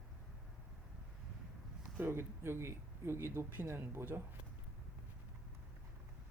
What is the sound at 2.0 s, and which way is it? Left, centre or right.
Speech, right.